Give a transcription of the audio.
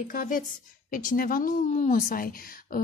Că aveți pe cineva, nu musai.